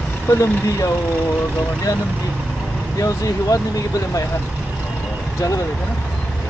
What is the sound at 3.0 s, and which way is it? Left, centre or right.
Speech, left.